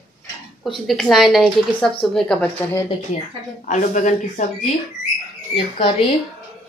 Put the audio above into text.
कुछ दिखलाए नहीं क्योंकि सब सुबह का बचल है। देखिए आलू बैंगन की सब्जी, ये करी।